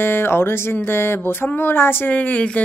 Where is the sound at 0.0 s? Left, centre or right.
Left.